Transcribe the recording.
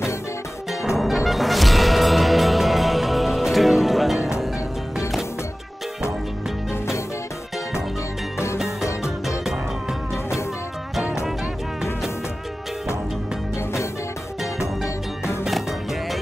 Do.